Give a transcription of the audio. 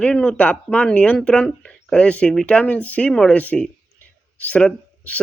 શરીરનું તાપમાન નિયંત્રણ કરે છે. વિટામિન સી મળે છે.